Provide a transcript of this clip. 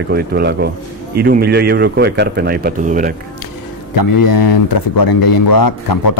Dituelako. 3 milioi euroko ekarpena aipatu du berak. Kamioien trafikoaren gehiengoa kanpotar.